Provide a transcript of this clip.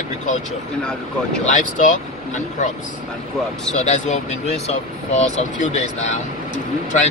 Agriculture. In agriculture. Livestock and crops. And crops. So that's what we've been doing for some few days now, trying.